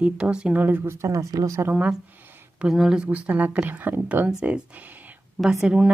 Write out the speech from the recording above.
Si no les gustan así los aromas, pues no les gusta la crema. Entonces va a ser una.